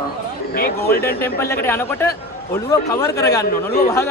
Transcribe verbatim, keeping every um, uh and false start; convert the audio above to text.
මේ golden temple එකට යනකොට ඔළුව කවර් කරගන්න ඕන. ඔළුව වහ.